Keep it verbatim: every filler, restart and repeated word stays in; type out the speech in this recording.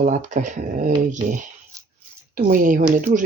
Оладках є. Тому я його не дуже.